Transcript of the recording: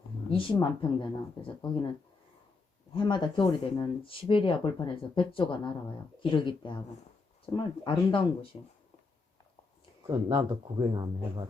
20만 평 되나. 그래서 거기는 해마다 겨울이 되면 시베리아 벌판에서 백조가 날아와요. 기러기 떼하고. 정말 아름다운 곳이에요. 그 나도 구경 한번 해봐.